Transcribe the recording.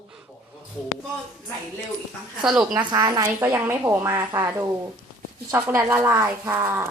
ก็ไหลเร็วอีกต่างหาก สรุปนะคะไนท์ก็ยังไม่โผล่มาค่ะ ดู ช็อกโกแลตละลายค่ะ